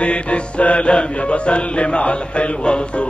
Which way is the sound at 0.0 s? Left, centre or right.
Left.